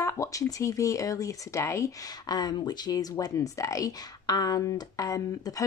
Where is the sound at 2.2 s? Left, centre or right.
Left.